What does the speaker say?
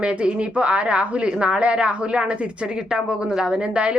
ഇനിയിപ്പോ ആ രാഹുൽ, നാളെ ആ രാഹുലാണ് തിരിച്ചടി കിട്ടാൻ പോകുന്നത്. അവനെന്തായാലും.